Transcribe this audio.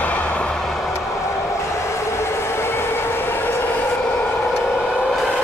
(no speech)